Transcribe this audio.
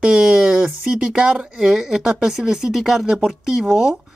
Este City Car, esta especie de City Car deportivo.